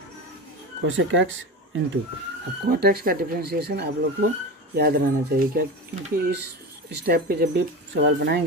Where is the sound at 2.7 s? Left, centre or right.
Right.